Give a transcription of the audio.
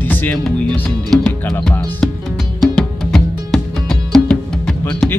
The same we use in the calabash. But